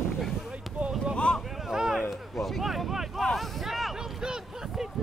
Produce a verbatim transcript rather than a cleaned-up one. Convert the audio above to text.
I'll, uh, well.